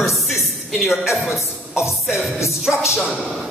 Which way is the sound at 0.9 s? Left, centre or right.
Centre.